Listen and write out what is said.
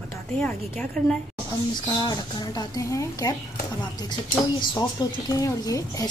बताते हैं आगे क्या करना है। अब हम इसका ढक्कन हटाते हैं, कैप। अब आप देख सकते हो ये सॉफ्ट हो चुके हैं और ये।